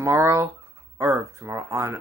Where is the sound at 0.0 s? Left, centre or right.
Right.